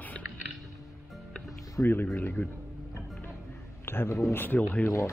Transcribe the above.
Really, really good to have it all still here like